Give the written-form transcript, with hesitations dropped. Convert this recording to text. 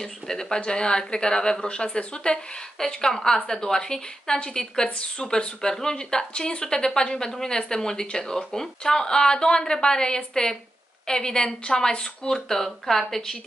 500 de pagini, cred că ar avea vreo 600, deci cam astea două ar fi. N-am citit cărți super, super lungi, dar 500 de pagini pentru mine este mult dicel oricum. A doua întrebare este, evident, cea mai scurtă carte citită.